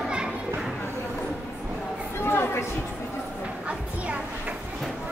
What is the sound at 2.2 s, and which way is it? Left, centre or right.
Chatter, left.